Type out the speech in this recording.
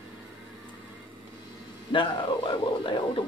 No, I won't lay all the